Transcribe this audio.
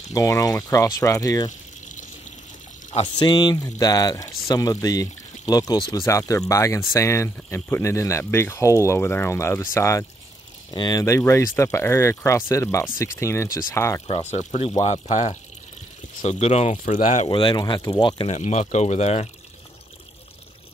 Going on across right here. I seen that some of the locals was out there bagging sand and putting it in that big hole over there on the other side. And they raised up an area across it about 16 inches high across there, pretty wide path. So good on them for that, where they don't have to walk in that muck over there.